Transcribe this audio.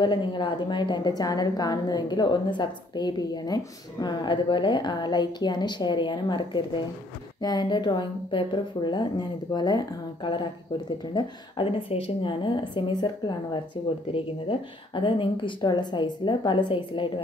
അതുപോലെ നിങ്ങൾ ആദ്യമായിട്ട് എന്റെ ചാനൽ കാണുന്നതെങ്കിൽ ഒന്ന് സബ്സ്ക്രൈബ് ചെയ്യണേ. അതുപോലെ ലൈക്ക് ചെയ്യാനും ഷെയർ ചെയ്യാനും മറക്കരുത്. ഞാൻ എന്റെ drawing paper full ഞാൻ ഇതുപോലെ കളറാക്കി കൊടുത്തിട്ടുണ്ട്. അതിനുശേഷം ഞാൻ സെമി സർക്കിളാണ് വരച്ച് കൊടുത്തിരിക്കുന്നത്. അത് നിങ്ങൾക്ക് ഇഷ്ടമുള്ള സൈസിൽ പല സൈസിലായിട്ട്.